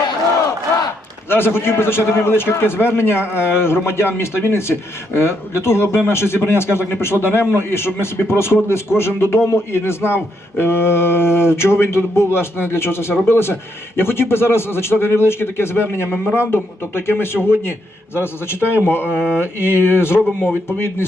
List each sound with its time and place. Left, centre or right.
1.3 s a man's voice: left